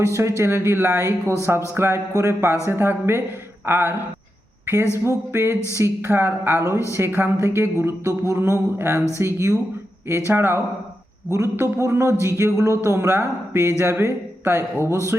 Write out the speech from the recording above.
অবশ্যই চ্যানেলটি লাইক ও সাবস্ক্রাইব করে পাশে থাকবে। আর ফেসবুক পেজ শিক্ষার আলোয়, সেখান থেকে গুরুত্বপূর্ণ এমসিকিউ এছাড়াও গুরুত্বপূর্ণ জিকেগুলো তোমরা পেয়ে যাবে, তাই অবশ্যই।